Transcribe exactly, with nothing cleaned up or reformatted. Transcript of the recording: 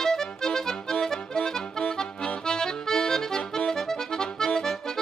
(no speech)